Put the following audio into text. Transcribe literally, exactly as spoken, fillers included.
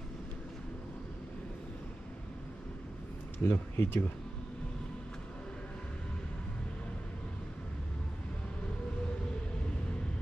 Loh, hijau.